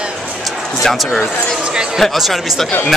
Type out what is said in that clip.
He's down to earth. I was trying to be stuck up.